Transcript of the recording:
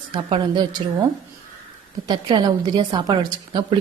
சாப்பாடு வந்து வச்சுருவோம். இப்போ தட்டில் நல்லா உதிரியாக சாப்பாடு வச்சுக்கோங்க. புளி.